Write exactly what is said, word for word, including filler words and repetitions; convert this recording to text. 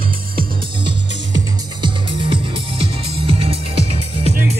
(no speech)